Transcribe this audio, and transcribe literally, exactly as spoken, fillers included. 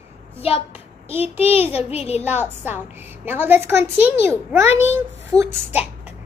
Yup, it is a really loud sound. Now let's continue. Running footstep.